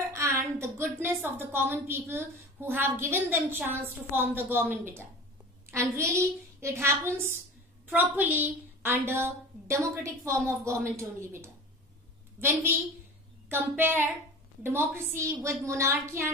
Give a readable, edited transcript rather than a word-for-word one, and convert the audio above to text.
And the goodness of the common people who have given them chance to form the government, beta. And really it happens properly under democratic form of government only, beta. When we compare democracy with monarchy and